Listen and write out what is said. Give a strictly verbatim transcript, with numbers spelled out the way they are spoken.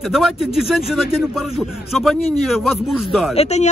Давайте женщин оденем парашют, чтобы они не возбуждали. Это не.